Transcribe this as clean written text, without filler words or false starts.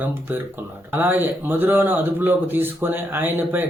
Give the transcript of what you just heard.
Trump పేర్కొన్నాడు. అలాగే మదురోను అదుపులోకి తీసుకుని ఆయనపై